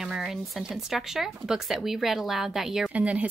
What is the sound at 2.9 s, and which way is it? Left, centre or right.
Speech, right.